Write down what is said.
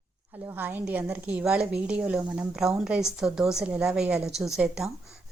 Hello hi అండి అందరికీ. ఇవాళ వీడియోలో మనం బ్రౌన్ రైస్తో దోశలు ఎలా వేయాలో చూసేద్దాం.